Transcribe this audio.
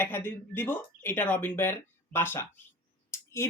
দেখা দিব। এটা রবিন ভাইয়ের বাসা।